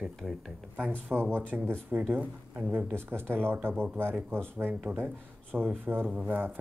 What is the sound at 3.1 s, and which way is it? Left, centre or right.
Speech, right.